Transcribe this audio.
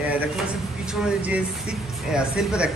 দেখতে পাচ্ছেন পিছনে যে সিট সেলফে।